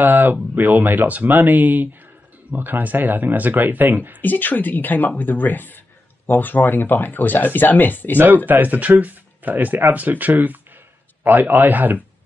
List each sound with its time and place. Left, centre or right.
0.0 s speech: right
4.2 s speech: left
8.5 s speech: right